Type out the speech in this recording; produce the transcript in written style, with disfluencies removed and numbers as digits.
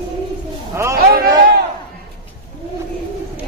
Aurrera!